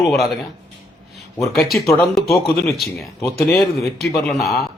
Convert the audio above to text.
வராதுங்க. ஒரு கட்சி தொடர்ந்து தோக்குதுன்னு வச்சுங்க, தோத்துனே இருக்குது, வெற்றி பெறலன்னா.